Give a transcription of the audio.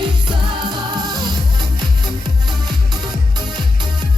Сава.